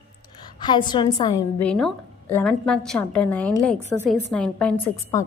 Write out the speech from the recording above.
Hi students, I am Venu. 11th Math chapter 9ல exercise 9.6.